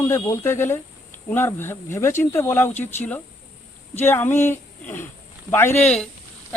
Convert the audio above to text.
বলতে গেলে উনার ভেবেচিন্তে বলা উচিত ছিল যে আমি বাইরে।